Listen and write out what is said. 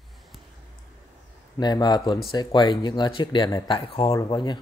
Này mà Tuấn sẽ quay những chiếc đèn này tại kho luôn các bác nhé.